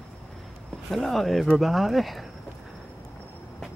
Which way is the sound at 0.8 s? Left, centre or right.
Centre.